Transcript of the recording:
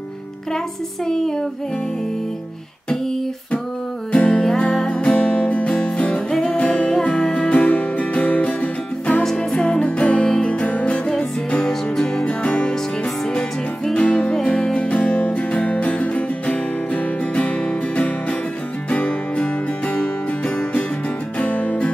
Cresce sem eu ver e floreia, floreia, faz crescer no peito o desejo de não esquecer de viver.